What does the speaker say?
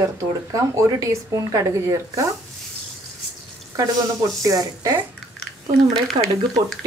ചേർത്ത് കൊടുക്കാം. 1 ടീസ്പൂൺ കടുക് ചേർക്കുക. കടുകൊന്ന് പൊട്ടി വരട്ടെ. ഇപ്പോൾ നമ്മുടെ കടുക് പൊട്ടി